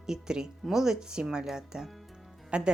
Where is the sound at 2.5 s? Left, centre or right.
Right.